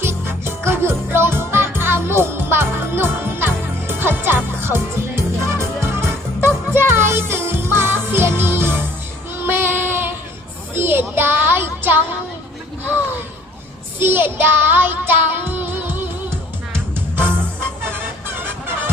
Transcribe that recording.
คิดก็หยุดลงบ้างอามุมบับหนุ่มหนักพอจับเขาจริง ตกใจตื่นมาเสียนี่ แม่ เสียดายจัง เฮ้ย เสียดายจัง